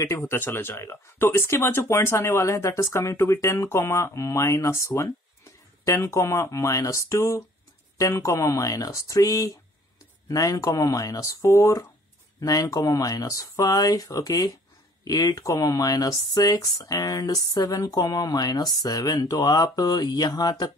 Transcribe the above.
होता चला जाएगा। तो इसके बाद जो पॉइंट्स आने वाले हैं that is coming to be 10, -1, 10, -2, 10, -3, 9, -4, 9, -5, okay, 8, -6 and 7, -7। तो आप यहां तक।